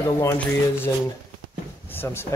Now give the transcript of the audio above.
The laundry is in some.